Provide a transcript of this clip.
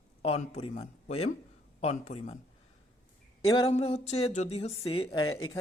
1 পরিমাণ, OM 1 পরিমাণ। এবার আমরা হচ্ছে যদি হচ্ছে এখানে।